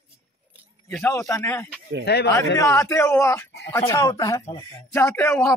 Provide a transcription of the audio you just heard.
ऐसा होता नहीं, आदमी आते हुआ अच्छा होता है, जाते हुआ।